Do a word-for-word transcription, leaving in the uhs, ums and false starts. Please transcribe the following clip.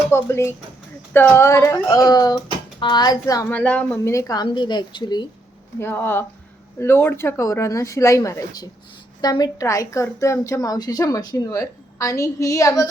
Public, तर अ, आज आम्हाला मम्मीने काम दिलं ॲक्च्युली, ह्या लोडच्या कवरांना शिलाई मारायची. तर आम्ही ट्राय करतोय आमच्या मावशीच्या मशीनवर आणि ही आमची.